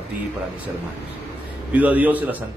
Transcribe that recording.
Ti y para mis hermanos. Pido a Dios y a la Santa